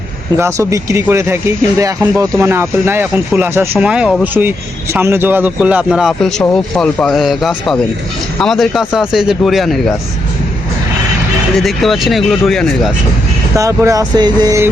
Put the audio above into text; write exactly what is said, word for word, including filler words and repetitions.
গাছও বিক্রি করে থাকি, কিন্তু এখন বর্তমানে আপেল নাই, এখন ফুল আসার সময়। অবশ্যই সামনে যোগাযোগ করলে আপনারা আপেল সহ ফল গাছ পাবেন। আমাদের কাছে আছে এই যে ডোরিয়ানের গাছ, এই যে দেখতে পাচ্ছেন এগুলো ডোরিয়ানের গাছ। তারপরে আছে এই যে।